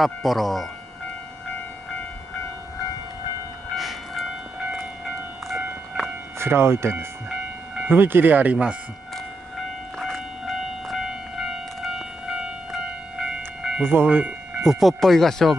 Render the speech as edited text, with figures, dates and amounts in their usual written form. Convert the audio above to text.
札幌。白老店ですね。踏切あります。ウポポイが正